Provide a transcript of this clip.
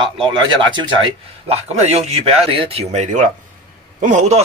落兩隻辣椒仔，嗱，咁就要預備一啲調味料啦。咁好多。